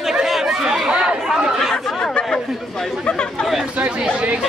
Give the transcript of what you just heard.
The caption.